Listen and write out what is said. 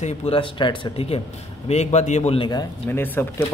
ये पूरा स्टैट्स है, ठीक है। अभी एक बात ये बोलने का है, मैंने सबके।